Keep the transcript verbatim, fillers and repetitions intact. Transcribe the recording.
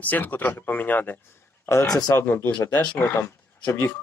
Сітку трохи поміняти. Але це все одно дуже дешево, там, щоб їх.